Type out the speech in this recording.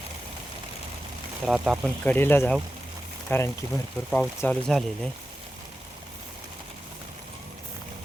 तर आता आपण कडेला जाऊ, कारण की भरपूर पाऊस चालू झालेला आहे.